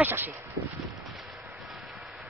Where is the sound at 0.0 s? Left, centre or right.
Right.